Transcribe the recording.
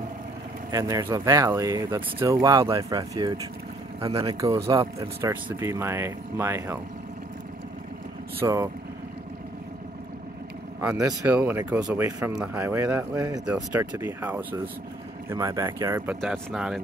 And there's a valley that's still wildlife refuge, and then it goes up and starts to be my hill. So on this hill, when it goes away from the highway that way, there'll start to be houses in my backyard, but that's not in